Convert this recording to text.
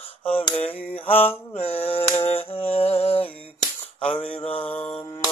Hare Hare, Hare Rama.